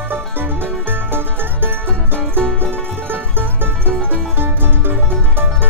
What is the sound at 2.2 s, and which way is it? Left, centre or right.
Music, centre.